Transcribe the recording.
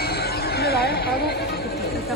근데 나도.